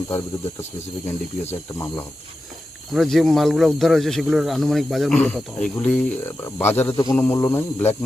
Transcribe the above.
তার বিরুদ্ধে একটা স্পেসিফিক এনডিপিএস একটা মামলা হবে। আমরা যে মালগুলো উদ্ধার হয়েছে সেগুলোর আনুমানিক বাজার মূল্য কত? এগুলি বাজারে তো কোনো মূল্য নাই, ব্ল্যাক।